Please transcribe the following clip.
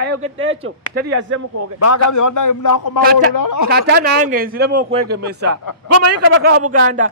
Ayogedde ekyo, teri yazzeemu kwogera. Bagambye bannaye munakomawo olulala. Kata nange nziremu okwegemesa. Gomanyi Kabaka wa Buganda.